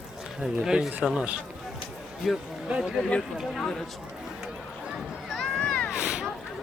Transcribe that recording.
Her yerde insanlar. Yer kalmadı, yer kalmadı.